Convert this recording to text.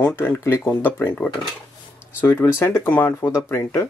And click on the print button. So it will send a command for the printer.